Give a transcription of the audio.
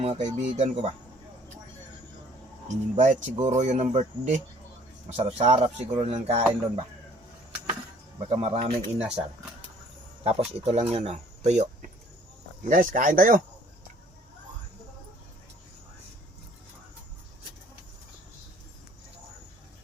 Mga kaibigan ko ba. In-invite siguro yun ng birthday. Masarap-sarap siguro ng kain doon ba. Baka maraming inasal. Tapos ito lang yun, oh, tuyo. Guys, kain tayo.